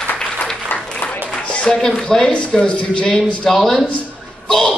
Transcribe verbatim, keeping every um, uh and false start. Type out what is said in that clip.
Second place goes to James Dollins. Full.